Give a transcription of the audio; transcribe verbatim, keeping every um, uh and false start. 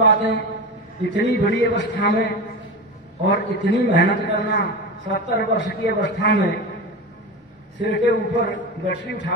बातें, इतनी बड़ी अवस्था में और इतनी मेहनत करना, सत्तर वर्ष की अवस्था में सिर के ऊपर गठरी उठा।